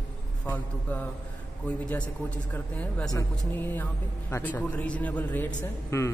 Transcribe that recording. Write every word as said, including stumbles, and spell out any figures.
फालतू का कोई भी जैसे कोचेस करते हैं वैसा कुछ नहीं है यहाँ पे। अच्छा। बिल्कुल रीजनेबल रेट्स हैं।